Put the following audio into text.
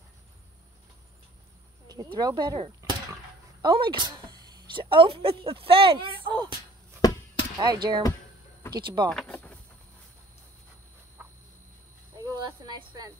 Okay, throw better. Oh my gosh, over the fence. Oh. All right, Jerem, get your ball. Like, oh, that's a nice fence.